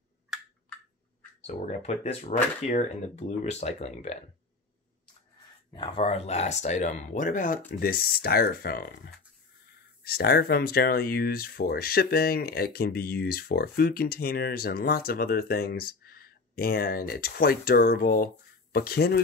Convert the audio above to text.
So we're going to put this right here in the blue recycling bin. Now for our last item, what about this styrofoam? Styrofoam is generally used for shipping. It can be used for food containers and lots of other things, and it's quite durable. But can we